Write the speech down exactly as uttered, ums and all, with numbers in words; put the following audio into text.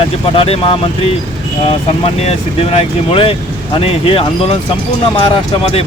पठाडे, महामंत्री अ, सन्माननीय सिद्धिविनायकजी मुळे आणि हे आंदोलन संपूर्ण महाराष्ट्रामध्ये.